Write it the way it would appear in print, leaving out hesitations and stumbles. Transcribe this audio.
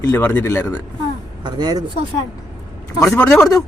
ഇല്ല, പറഞ്ഞിട്ടില്ലായിരുന്നു. പറഞ്ഞായിരുന്നു. പറഞ്ഞു പറഞ്ഞു പറഞ്ഞു.